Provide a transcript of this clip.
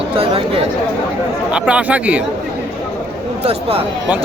আপনার আশা কি? 50 পার।